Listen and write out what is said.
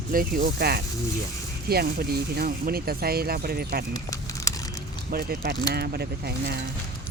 เลยถือโอกาส มีเวียก เที่ยงพอดีพี่น้องมื้อนี้ตาไซเราบ่ได้ไปปั่น บ่ได้ไปปั่นนาบ่ได้ไปไถนา